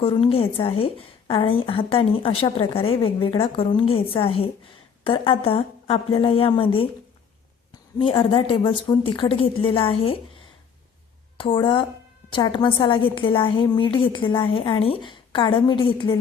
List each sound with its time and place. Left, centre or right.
0.0 s a woman's voice: centre
7.9 s a woman's voice: centre
11.3 s a woman's voice: centre